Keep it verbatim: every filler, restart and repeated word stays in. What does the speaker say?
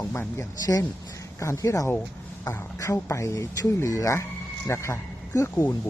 ของมันอย่างเช่น การที่เรา เข้าไปช่วยเหลือนะคะเกื้อกูล